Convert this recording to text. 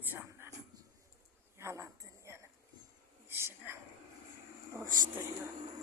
Canlarım. Yalan dünyanın işine koşturuyor.